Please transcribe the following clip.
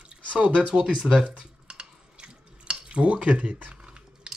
So that's what is left. Look at it.